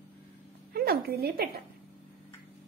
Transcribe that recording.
നമുക്കിതിൽ പെട്ടാം.